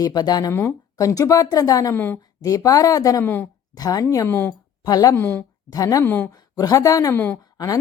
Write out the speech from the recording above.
దీపదానము, కంచుపాత్ర దానము, దీపారాధనము, ధాన్యము, ఫలము, ధనము, గృహదానము.